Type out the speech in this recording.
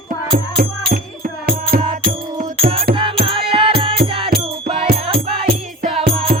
तू तो कमाला राजा रुपया पैसवा।